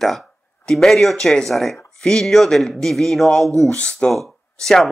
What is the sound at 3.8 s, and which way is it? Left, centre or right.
Speech, centre.